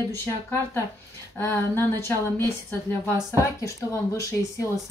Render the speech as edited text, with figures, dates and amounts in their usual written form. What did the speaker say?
Следующая карта на начало месяца для вас, раки, что вам высшие силы.